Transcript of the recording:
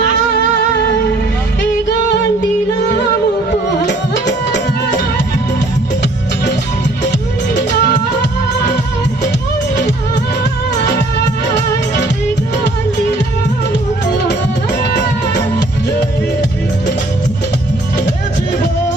এই গান দিলাম উপহার। এই গান দিলাম উপহার।